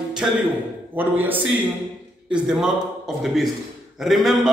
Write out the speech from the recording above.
tell you what we are seeing is the mark of the beast. Remember.